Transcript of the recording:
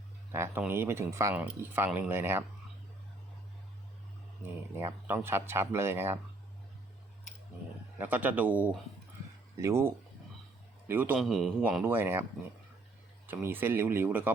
นะตรงนี้ไปถึงฝั่งอีกฝั่งหนึ่งเลยนะครับ นี่นะครับต้องชัดๆเลยนะครับ นี่แล้วก็จะดู ริ้ว ริ้วตรงหูห่วงด้วยนะครับนี่ จะมีเส้นริ้วๆแล้วก็